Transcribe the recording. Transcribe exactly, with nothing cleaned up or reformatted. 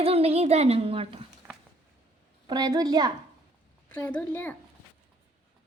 ഇതുണ്ടെങ്കിൽ ഇത് അനങ്ങോട്ടോ. പ്രേതമില്ല. പ്രേതമില്ല.